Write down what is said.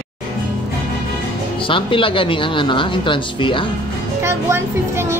Sam, pila gani ang ano, entrance fee, ah? Tag 150 ang.